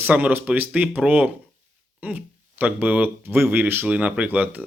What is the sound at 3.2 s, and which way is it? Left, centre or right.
Speech, right.